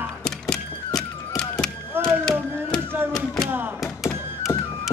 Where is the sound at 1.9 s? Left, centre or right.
Right.